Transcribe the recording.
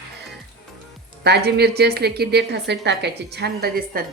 ताजी मिरची असले की देठासहित टाकायची, छान दिसतात.